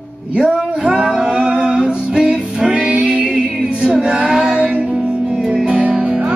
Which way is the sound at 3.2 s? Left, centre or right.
Centre.